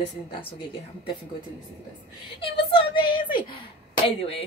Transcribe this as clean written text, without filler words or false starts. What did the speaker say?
Listen to that song again. I'm definitely going to listen to this. It was so amazing. Anyway.